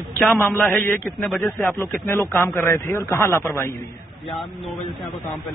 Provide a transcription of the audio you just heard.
क्या मामला है ये? कितने बजे से आप लोग, कितने लोग काम कर रहे थे और कहाँ लापरवाही हुई है? यहाँ 9 बजे से यहाँ पर काम पे।